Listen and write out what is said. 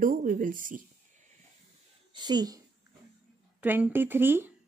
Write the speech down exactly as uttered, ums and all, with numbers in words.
Do we will see. See, twenty-three.